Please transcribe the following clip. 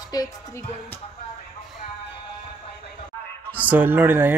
Take 3 go. So ಇಲ್ಲಿ ನೋಡಿ, ನಾನು.